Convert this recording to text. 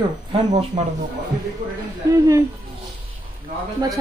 Hand wash ಮಾಡೋದು. ಹ್ಞೂ ಹ್ಞೂ ತುಂಬ.